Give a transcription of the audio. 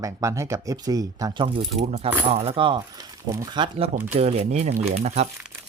แบ่งปันให้กับ FC ทางช่อง YouTube นะครับอ๋อแล้วก็ผมคัดแล้วผมเจอเหรียญนี้1เหรียญนะครับ